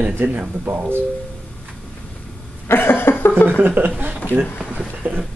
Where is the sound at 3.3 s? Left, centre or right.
Left.